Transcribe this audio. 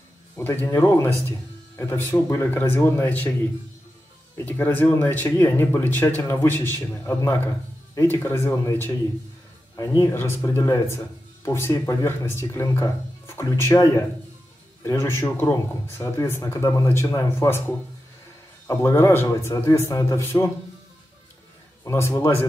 Вот эти неровности, это все были коррозионные очаги. Эти коррозионные очаги, они были тщательно вычищены. Однако эти коррозионные очаги, они распределяются по всей поверхности клинка, включая режущую кромку. Соответственно, когда мы начинаем фаску облагораживать, соответственно, это все у нас вылазит.